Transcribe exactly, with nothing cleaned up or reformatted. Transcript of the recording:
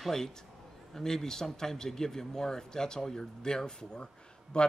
Plate. And maybe sometimes they give you more if that's all you're there for. But